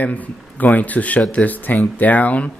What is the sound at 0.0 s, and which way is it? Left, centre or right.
Speech, left.